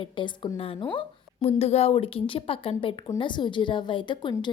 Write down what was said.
పెట్టేసుకున్నాను. ముందుగా ఉడికించి పక్కన పెట్టుకున్న సూజీ రవ్వ అయితే కొంచెం.